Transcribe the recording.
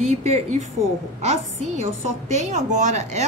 Zíper e forro. Assim, eu só tenho agora